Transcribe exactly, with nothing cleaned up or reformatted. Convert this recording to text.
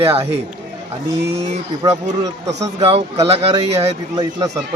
आहे आणि पिपळापूर तसंच गाव कलाकारही आहे तिथला इथला सरपंच.